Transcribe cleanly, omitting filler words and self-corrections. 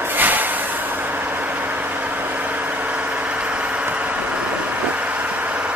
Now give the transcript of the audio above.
(no speech)